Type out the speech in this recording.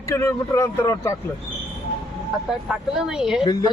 Kilometre अंतरावर टाकलं. आता टाकलं नाहीये. बिल्डिंग.